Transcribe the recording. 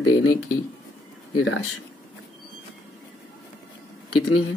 देने की राशि कितनी है?